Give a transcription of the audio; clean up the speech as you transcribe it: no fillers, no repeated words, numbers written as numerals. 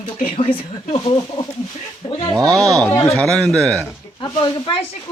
좋게 여기서. 와, 이거 잘하는데. 아빠 이거 빨리 씻고.